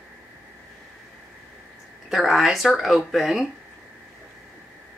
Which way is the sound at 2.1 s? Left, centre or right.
Centre.